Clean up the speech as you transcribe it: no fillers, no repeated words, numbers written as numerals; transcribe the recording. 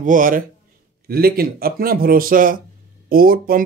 वो आ रहा है, लेकिन अपना भरोसा और पंप।